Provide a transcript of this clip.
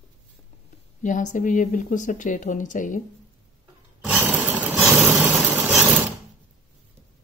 यहाँ से भी ये बिल्कुल स्ट्रेट होनी चाहिए।